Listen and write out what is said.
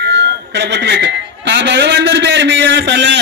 ఇక్కడ బొట్టు పెట్టు. ఆ భగవంతుడి పేరు మీద.